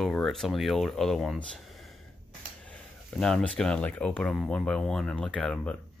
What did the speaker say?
Over at some of the old other ones. But now I'm just gonna like open them one by one and look at them. But